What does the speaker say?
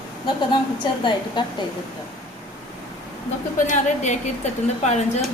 ഇതൊക്കെ നമുക്ക് ചെറുതായിട്ട് കട്ട് ചെയ്തെടുക്കാം. ഇതൊക്കെ ഇപ്പോൾ ഞാൻ റെഡിയാക്കി എടുത്തിട്ടുണ്ട്. പഴം.